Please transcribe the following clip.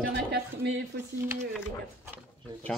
Il y en a 4, mais il faut signer les 4. Tiens.